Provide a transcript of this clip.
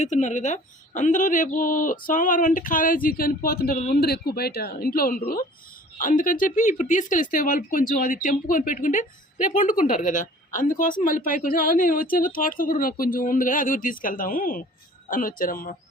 తిరుగుతున్నారు కదా అందరూ. రేపు సోమవారం అంటే కాలేజీకి అని పోతుంటారు, ఉండరు ఎక్కువ బయట, ఇంట్లో ఉండరు. అందుకని చెప్పి ఇప్పుడు తీసుకెళ్ళిస్తే వాళ్ళు కొంచెం అది తెంపుకొని పెట్టుకుంటే రేపు వండుకుంటారు కదా, అందుకోసం మళ్ళీ పైకి వచ్చాను. అలా నేను వచ్చాక తోటకూర కూడా నాకు కొంచెం ఉంది కదా, అది కూడా తీసుకెళ్దాము అని వచ్చారమ్మా.